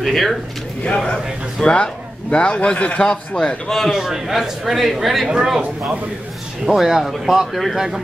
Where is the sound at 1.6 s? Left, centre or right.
Centre.